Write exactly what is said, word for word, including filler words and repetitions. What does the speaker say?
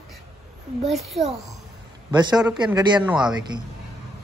બસો. બસો રૂપિયાની ઘડિયાળ નો આવે કઈ.